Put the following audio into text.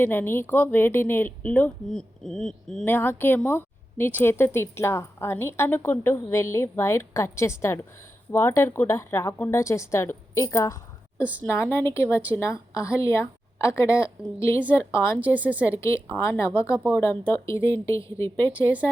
నీకో వేడి నీళ్ళు, నాకేమో నీ చేత తిట్లా అని అనుకుంటూ వెళ్ళి వైర్ కట్ చేస్తాడు. వాటర్ కూడా రాకుండా చేస్తాడు. ఇక స్నానానికి వచ్చిన అహల్య అక్కడ గ్లీజర్ ఆన్ చేసేసరికి ఆన్ అవ్వకపోవడంతో ఇదేంటి రిపేర్ చేశారు.